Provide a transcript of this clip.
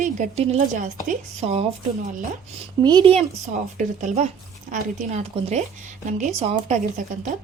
ಗಟ್ಟಿನೆಲ್ಲ ಜಾಸ್ತಿ ಸಾಫ್ಟೂ ಅಲ್ಲ, medium soft ಇರುತ್ತಲ್ವ, ಆ ರೀತಿ ನಾದ್ಕೊಂಡ್ರೆ ನಮಗೆ ಸಾಫ್ಟ್ ಆಗಿರ್ತಕ್ಕಂಥ.